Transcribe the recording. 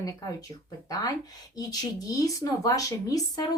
Виникаючих питань, і чи дійсно ваше місце.